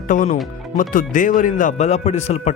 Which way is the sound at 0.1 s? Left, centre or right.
Left.